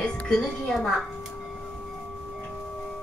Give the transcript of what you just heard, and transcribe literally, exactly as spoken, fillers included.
Kunugiyama.